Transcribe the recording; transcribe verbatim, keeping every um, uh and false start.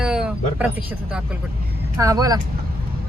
बरं का? प्रतीक्षित होतो अक्कलकोट. हा, बोला.